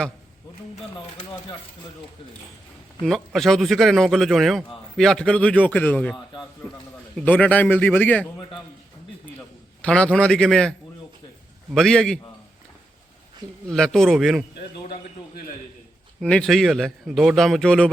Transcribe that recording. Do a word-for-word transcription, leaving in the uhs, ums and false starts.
ਦੁੱਧ ਨੂੰ ਤਾਂ ਨੌਂ ਕਿਲੋ, ਅਸੀਂ ਅੱਠ ਕਿਲੋ ਜੋਕ ਕੇ ਦੇ ਦਾਂਗੇ। ਨੌ- ਅੱਛਾ, ਉਹ ਤੁਸੀਂ ਘਰੇ ਨੌਂ ਕਿਲੋ ਚੋਣੇ ਹੋ ਵੀ ਅੱਠ ਕਿਲੋ ਤੁਸੀਂ ਜੋਖ ਕੇ ਦੇ ਦੋਗੇ? ਹਾਂ, ਚਾਰ ਕਿਲੋ ਡੰਗ ਦਾ ਲੈ। ਦੋਨੇ ਟਾਈਮ ਮਿਲਦੀ ਵਧੀਆ ਹੈ? ਦੋਵੇਂ ਟਾਈਮ ਠੰਡੀ ਸੀਲ ਆ ਪੂਰੀ। ਥਣਾ ਥੁਣਾ ਦੀ ਕਿਵੇਂ ਹੈ? ਪੂਰੀ ਓਕੇ। ਵਧੀਆ ਹੈਗੀ। ਹਾਂ। ਲੈ ਤੋਰੋ ਵੀ ਇਹਨੂੰ। ਇਹ ਦੋ ਡੰਗ ਚੋਕੇ ਲੈ ਜੇ। ਨਹੀਂ, ਸਹੀ ਗੱਲ ਹੈ, ਦੋ ਡੰਮ ਚੋਲੋ।